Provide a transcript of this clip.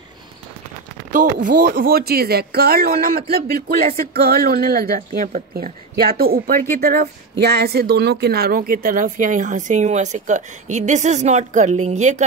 तो वो चीज़ है। कर्ल होना मतलब बिल्कुल ऐसे कर्ल होने लग जाती हैं पत्तियां, या तो ऊपर की तरफ या ऐसे दोनों किनारों की तरफ, या यहाँ से यूं ऐसे। This is not curling, ये।